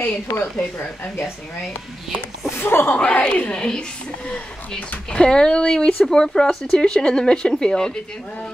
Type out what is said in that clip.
And toilet paper, I'm guessing, right? Yes. All right. Yes. Yes, you can. Apparently we support prostitution in the mission field. Evidently.